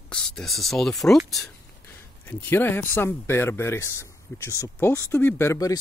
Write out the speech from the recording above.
This is all the fruit. And here I have some Berberis, which is supposed to be Berberis